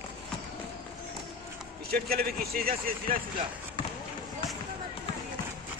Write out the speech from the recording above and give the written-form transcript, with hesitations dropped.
Straight खेले भी सीधा सीधा सीधा सीधा।